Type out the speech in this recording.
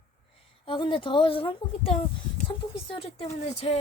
아, 근데 더워서 선풍기 소리 때문에 제.